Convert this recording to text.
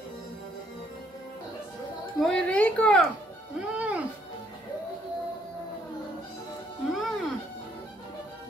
Muy rico.